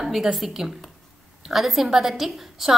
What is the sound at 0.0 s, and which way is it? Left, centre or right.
A woman's voice, centre.